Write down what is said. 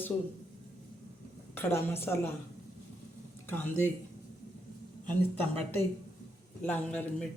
लसूण, खडा मसाला, कांदे आणि टमाटे, लाल मीठ.